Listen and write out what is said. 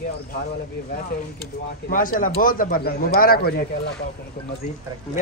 और घर वाले भी वैसे उनकी दुआ के माशाल्लाह बहुत ज़बरदस्त, मुबारक हो जी। अल्लाह पाक उनको मज़ीद तरक्की।